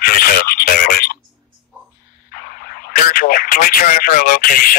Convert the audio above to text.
Can we try for a location?